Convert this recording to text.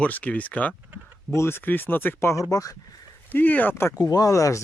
Угорські війська були скрізь на цих пагорбах і атакували аж.